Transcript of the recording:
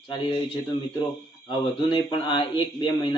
ચાલી રહ્યું છે. તો મિત્રો, વધુ નહીં પણ આ 1-2 મહિના.